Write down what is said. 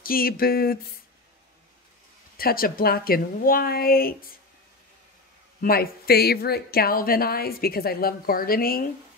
Ski boots, touch of black and white. My favorite galvanized because I love gardening.